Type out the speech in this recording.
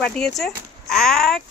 পাঠিয়েছে এক।